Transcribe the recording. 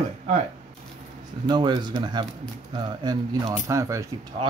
Anyway, all right. There's no way this is going to have end, you know, on time if I just keep talking.